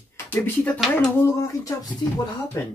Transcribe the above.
May bisita tayo, nahulog ang aking chopstick. What happened?